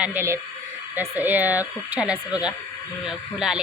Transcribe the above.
आणलेले आहेत. तसं खूप छान असं बघा फुलं आले.